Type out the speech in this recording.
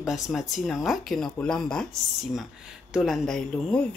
Basmati na nga ke na kolamba nsima. Tolanda elongo.